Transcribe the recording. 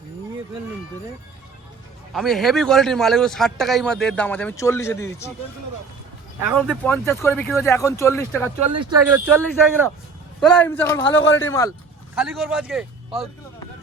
নিয়ে ফেললুম তো রে। আমি হেভি কোয়ালিটির মাল, এগুলো 60 টাকাই মাদের দাম আছে, আমি 40-এ দিয়ে দিচ্ছি। এখন অব্দি 50 করে বিক্রি হচ্ছে, এখন 40 টাকা, 40 টাকা গেলো, 40 টাকা গেলো। তোলা এখন ভালো কোয়ালিটির মাল খালি করবো আজকে।